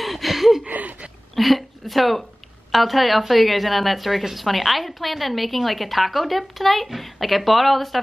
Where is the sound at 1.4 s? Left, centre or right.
Centre.